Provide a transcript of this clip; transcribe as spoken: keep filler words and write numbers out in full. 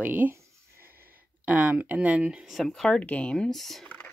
Um, and then some card games.